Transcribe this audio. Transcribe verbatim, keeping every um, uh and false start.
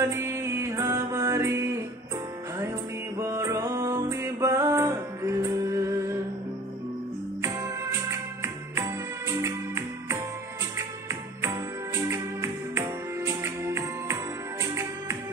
Hamari hayungni borongni bagwi.